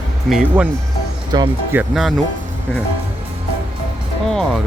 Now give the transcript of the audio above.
หมีอ้วนจอมเกียรติหน้านุก อ้อ